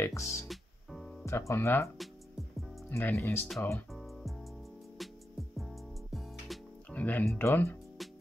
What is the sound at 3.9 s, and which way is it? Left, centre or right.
Music, centre.